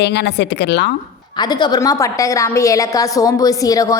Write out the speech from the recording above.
தேங்காய் எண்ணெய் சேர்த்துக்கிடலாம். அதுக்கப்புறமா பட்டை, கிராம்பு, ஏலக்காய், சோம்பு, சீரகம்.